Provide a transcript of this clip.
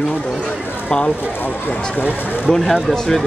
The pal for skull don't have, that's why.